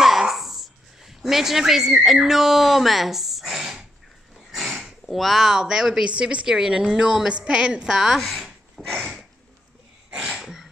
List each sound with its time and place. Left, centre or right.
0.0 s speech: centre
4.5 s a sound: centre
5.0 s speech: centre
6.0 s speech: right
8.0 s a sound: centre
10.1 s sneeze: centre